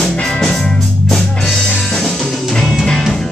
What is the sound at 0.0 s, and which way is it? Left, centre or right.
Music, centre.